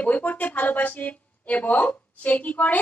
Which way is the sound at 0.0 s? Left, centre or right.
Left.